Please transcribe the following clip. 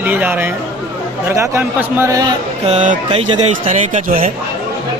लिए जा रहे हैं। दरगाह कैंपस में कई जगह इस तरह का जो है।